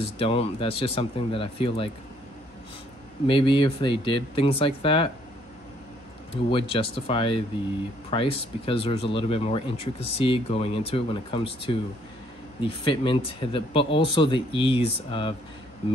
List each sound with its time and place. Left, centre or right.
0.0 s speech: left
3.3 s speech: centre
6.3 s speech: left